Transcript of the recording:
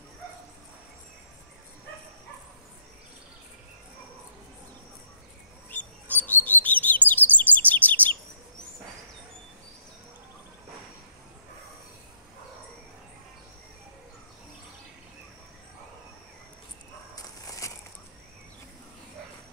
(no speech)